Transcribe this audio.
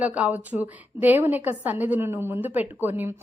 కావచ్చు, దేవుని యొక్క సన్నిధిని నువ్వు ముందు పెట్టుకొని.